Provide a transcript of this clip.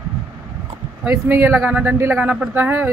और इसमें ये लगाना, डंडी लगाना पड़ता है।